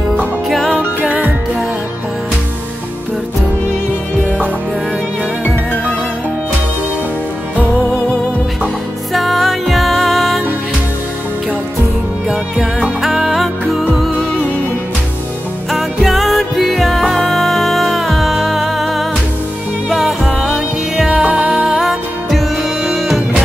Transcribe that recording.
Kau kan dapat bertemu dengannya. Oh sayang, kau tinggalkan aku agar dia bahagia.